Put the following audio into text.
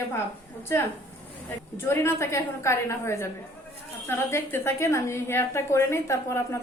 ভাব, বুঝছেন? জরিনা থেকে এখন কারিনা হয়ে যাবে। আপনারা দেখতে থাকেন, আমি হেয়ারটা করে নিই, তারপর আপনাদের।